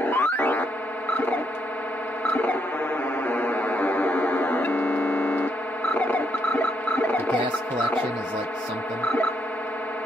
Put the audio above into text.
The gas collection is like something.